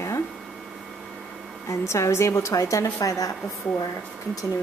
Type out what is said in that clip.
And so I was able to identify that before continuing.